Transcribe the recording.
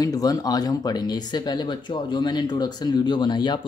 1 आज हम पढ़ेंगे। इससे पहले बच्चों जो मैंने इंट्रोडक्शन वीडियो बनाई है आप